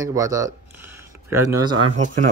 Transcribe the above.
Think about that. You guys notice I'm hooking up.